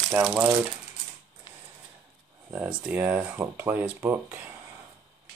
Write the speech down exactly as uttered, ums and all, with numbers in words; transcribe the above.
Download. There's the uh, little player's book.